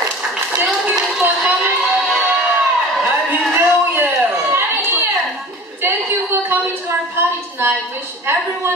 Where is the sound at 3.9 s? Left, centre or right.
Right.